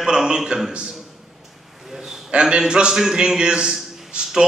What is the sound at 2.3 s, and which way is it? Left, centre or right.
A man's voice, centre.